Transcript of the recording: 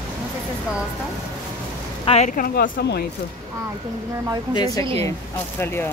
Não sei se vocês gostam. A Erika não gosta muito. Ah, e tem do normal e com desse aqui, australiano.